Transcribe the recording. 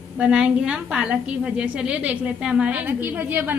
बनाएंगे हम पालक की भजिया। चलिए देख लेते हैं हमारे पालक की भजिया।